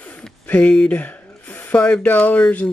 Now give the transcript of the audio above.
Paid $5.